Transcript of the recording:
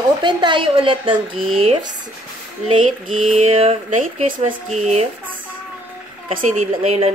Open tayo ulit ng gifts. Late Christmas gifts. Kasi hindi, ngayon lang.